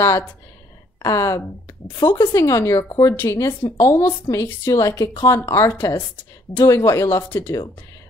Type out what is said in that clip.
That focusing on your core genius almost makes you like a con artist doing what you love to do.